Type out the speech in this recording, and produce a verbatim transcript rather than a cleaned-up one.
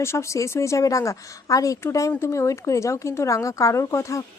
সব শেষ হয়ে যাবে রাঙা, আর একটু টাইম তুমি ওয়েট করে যাও। কিন্তু রাঙা কারোর কথা।